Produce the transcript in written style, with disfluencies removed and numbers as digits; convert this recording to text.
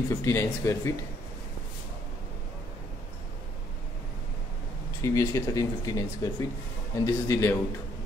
59 square feet, 3 BHK 1359 square feet, and this is the layout.